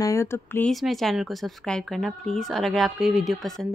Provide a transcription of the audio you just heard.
नए हो तो प्लीज़ मेरे चैनल को सब्सक्राइब करना प्लीज़। और अगर आपको ये वीडियो पसंद